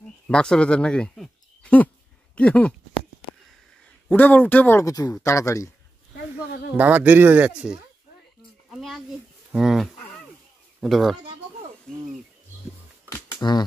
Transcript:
বাক্সের ভেতর নাকি? কি উঠে পড়, উঠে পড় কিছু তাড়াতাড়ি, বাবা দেরি হয়ে যাচ্ছে। উঠে পড়। হুম।